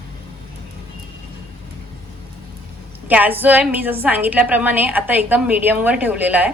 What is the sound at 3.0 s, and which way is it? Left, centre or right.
A woman's voice, centre.